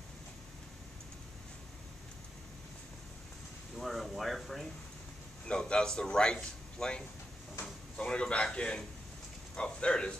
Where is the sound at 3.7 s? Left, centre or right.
Centre.